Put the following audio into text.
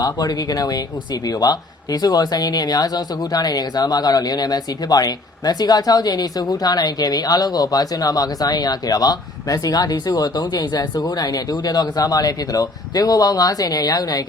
ပေါ်တူဂီကနဝင်ဦးစီဘီယိုပါ။ဒီဆုကိုစံချိန်တင်အများဆုံးဆွတ်ခူးထားနိုင်တဲ့ကစားသမားကတော့လီယိုနယ်မက်ဆီဖြစ်ပါတယ်။မက်ဆီက6ကြိမ်ထိဆွတ်ခူးထားနိုင်ခဲ့ပြီးအားလုံးကိုဘာစီလိုနာမှာကစားရင်ရခဲ့တာပါ။မက်ဆီကဒီဆုကို3ကြိမ်ဆက်ဆွတ်ခူးနိုင်တဲ့တူးတဲ့သောကစားသမားလည်းဖြစ်သလိုသွင်းဂိုးပေါင်း50နဲ့ရယူနိုင်